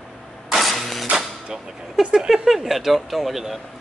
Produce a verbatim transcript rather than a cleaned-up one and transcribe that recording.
Don't look at it this time. Yeah, don't, don't look at that.